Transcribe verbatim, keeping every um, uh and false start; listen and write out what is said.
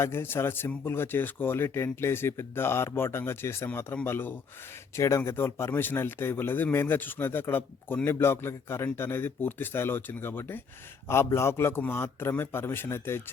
అలాగే చాలా సింపుల్గా చేసుకోవాలి. టెంట్లు వేసి పెద్ద ఆర్భాటంగా చేస్తే మాత్రం వాళ్ళు చేయడానికి అయితే వాళ్ళు పర్మిషన్ అయితే ఇవ్వలేదు. మెయిన్గా చూసుకున్నైతే అక్కడ కొన్ని బ్లాక్లకి కరెంట్ అనేది పూర్తి స్థాయిలో వచ్చింది కాబట్టి ఆ బ్లాక్లకు మాత్రమే పర్మిషన్ అయితే ఇచ్చారు.